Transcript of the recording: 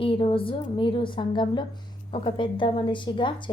ఈరోజు మీరు సంఘంలో ఒక పెద్ద మనిషిగా.